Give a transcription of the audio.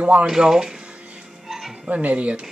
You want to go? What an idiot.